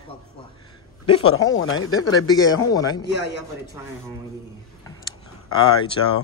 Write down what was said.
They for the horn, ain't it? They for that big ass horn, ain't it? Yeah, for the train horn, yeah. All right, you all.